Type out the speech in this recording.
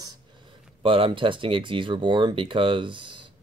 But I'm testing Xyz Reborn because